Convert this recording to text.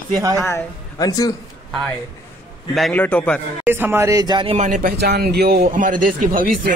Say hi. Anshu. Hi. Bangalore topper. हमारे जाने माने पहचान जो हमारे देश की भविष्य।